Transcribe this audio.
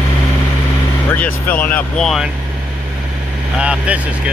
We're just filling up one. This is good.